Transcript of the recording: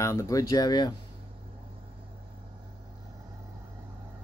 Around the bridge area.